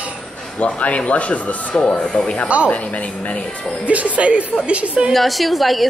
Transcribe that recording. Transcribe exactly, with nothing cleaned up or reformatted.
Well, I mean, Lush is the store, but we have like Oh. many, many, many exfoliators. Did she say these? Did she say? No, she was like,